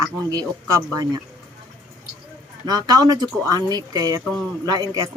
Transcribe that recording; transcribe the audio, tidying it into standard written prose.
Akong giukab ba niya. Nakaon na jud ko ani kay atong lain kay.